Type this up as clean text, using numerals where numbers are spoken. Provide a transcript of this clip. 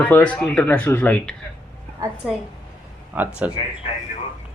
First international flight. आजचं आहे. आजचाच.